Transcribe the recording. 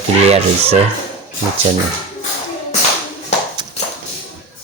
Clear হয়েছে, বুঝছেন?